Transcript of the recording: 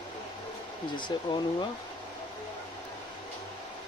जैसे ऑन हुआ।